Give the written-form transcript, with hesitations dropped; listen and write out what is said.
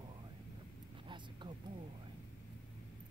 That's a good boy.